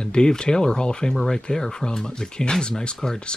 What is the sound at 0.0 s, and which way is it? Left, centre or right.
Speech, left.